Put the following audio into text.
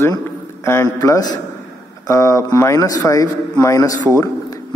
And plus minus 5 minus 4.